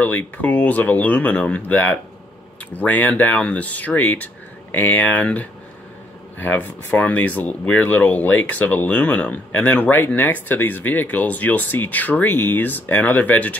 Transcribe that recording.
Pools of aluminum that ran down the street and have formed these weird little lakes of aluminum. And then right next to these vehicles, you'll see trees and other vegetation.